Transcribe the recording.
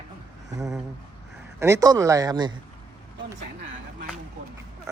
อันนี้ต้นอะไรครับนี่ ต้นแสนหาครับไม้มงคล